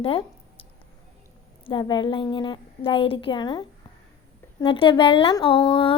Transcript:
ഇതാ വെള്ളം ഇങ്ങനെ ഇതായിരിക്കുകയാണ്. എന്നിട്ട് വെള്ളം.